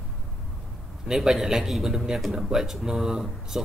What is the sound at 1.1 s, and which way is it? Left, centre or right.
Speech, centre.